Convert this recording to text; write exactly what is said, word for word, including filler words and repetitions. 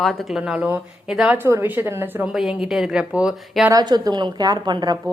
பார்த்துக்கலனாலும், ஏதாச்சும் ஒரு விஷயத்தை நினச்சி ரொம்ப ஏங்கிட்டே இருக்கிறப்போ, யாராச்சும் ஒருத்தவங்களுக்கு கேர் பண்ணுறப்போ.